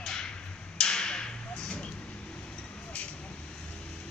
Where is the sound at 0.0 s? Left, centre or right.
Centre.